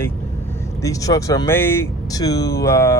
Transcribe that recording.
These trucks are made to